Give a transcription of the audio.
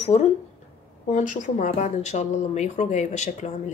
فرن، وهنشوفه مع بعض ان شاء الله لما يخرج هيبقى شكله عامل.